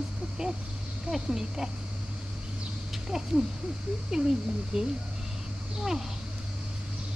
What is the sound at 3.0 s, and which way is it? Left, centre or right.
Speech, centre.